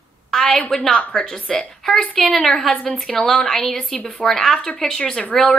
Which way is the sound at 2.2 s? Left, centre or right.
Centre.